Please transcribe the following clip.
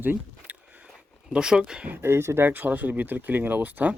দর্শক, এই হচ্ছে ডাইরেক্ট সরাসরি ভিতরে কিলিংয়ের অবস্থা।